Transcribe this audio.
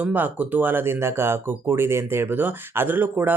ತುಂಬ ಕುತೂಹಲದಿಂದ ಕೂಡಿದೆ ಅಂತ ಹೇಳ್ಬೋದು. ಅದರಲ್ಲೂ ಕೂಡ.